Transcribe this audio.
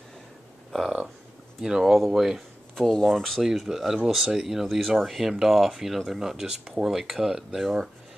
You know, all the way full long sleeves. But I will say, you know, these are hemmed off. You know, they're not just poorly cut. They are.